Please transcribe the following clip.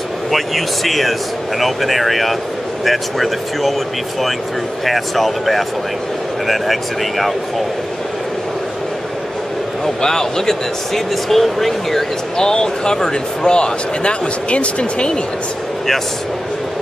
What you see is an open area. That's where the fuel would be flowing through past all the baffling and then exiting out cold. Oh wow, look at this. See, this whole ring here is all covered in frost, and that was instantaneous. Yes.